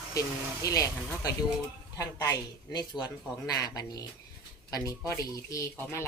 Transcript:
เป็นที่แรกหันเขาก็อยู่ทางใต้ในสวนของนาบัดนี้พอดีที่เขามา